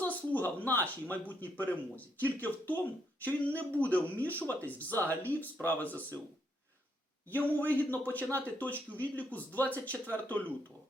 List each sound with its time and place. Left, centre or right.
0.0 s speech: centre
7.7 s speech: left